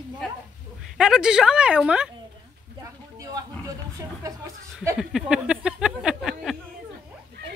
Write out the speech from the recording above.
Era o de Joelma. Arrudeou, deu um cheiro no pescoço.